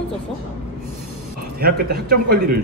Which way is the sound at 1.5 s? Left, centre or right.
Right.